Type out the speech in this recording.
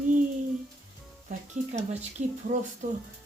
І такі кабачки просто.